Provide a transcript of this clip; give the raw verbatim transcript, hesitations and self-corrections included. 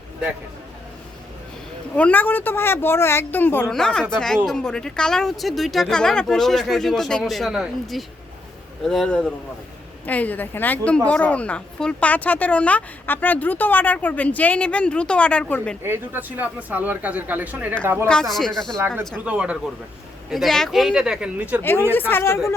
দেখেন। ওড়নাগুলো তো ভাইয়া বড়, একদম বড় না? আচ্ছা, একদম বড়। এটা কালার হচ্ছে দুইটা কালার, আপনারা শেষ পর্যন্ত দেখবেন। জি, এই যে দেখেন একদম বড় ওড়না, ফুল পাঁচ হাতের ওড়না। আপনারা দ্রুত অর্ডার করবেন, যেই নেবেন দ্রুত অর্ডার করবেন। এই দুটো ছিল আপনার সালোয়ার কাজের কালেকশন, এটা ডাবল আছে আমাদের কাছে, লাগলে দ্রুত অর্ডার করবেন। এই যে এখন এইটা দেখেন নিচের বোরিং এর কাজটা।